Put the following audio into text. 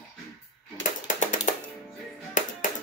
(no speech)